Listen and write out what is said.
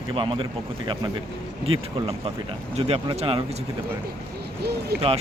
বা আমাদের পক্ষ থেকে আপনাদের গিফট করলাম কফিটা। যদি আপনারা চান আরও কিছু খেতে পারেন। তো।